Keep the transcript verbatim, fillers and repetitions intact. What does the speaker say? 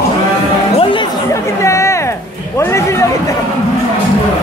원래 실력인데! 원래 실력인데!